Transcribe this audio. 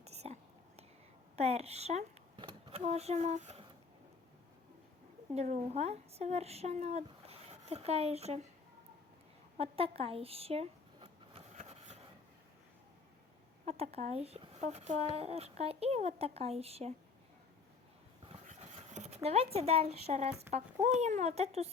Перша ложимо, друга совершенно вот такая же, вот такая еще, вот такая повторка и вот такая еще. Давайте дальше распакуем вот эту.